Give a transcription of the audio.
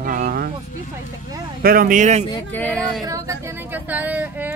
Ajá. Pero miren. Pero creo que tienen que estar.